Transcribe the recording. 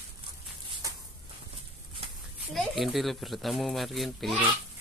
Markintil bertamu, Markintil.